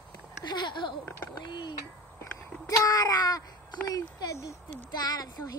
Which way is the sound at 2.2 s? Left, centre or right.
Left.